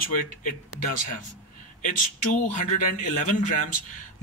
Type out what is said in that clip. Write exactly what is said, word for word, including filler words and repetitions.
Weight it does have. It's two hundred eleven grams.